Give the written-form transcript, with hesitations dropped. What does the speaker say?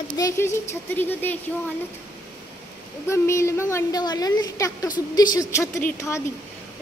देखियो जी छतरी को, देखियो हालत। एक बार मेले में अंडे वाले ने ट्रैक्टर सुद्धी छतरी उठा दी।